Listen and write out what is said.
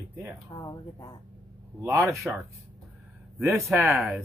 There. Oh, look at that. A lot of sharks. This has